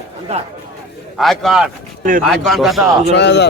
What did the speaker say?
Icon icon কত? 6000।